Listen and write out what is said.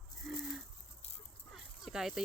Tsaka ito.